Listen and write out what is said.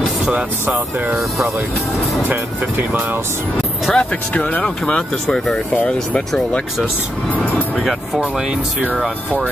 So that's out there probably 10, 15 miles. Traffic's good. I don't come out this way very far. There's Metro Lexus. We got 4 lanes here on 4.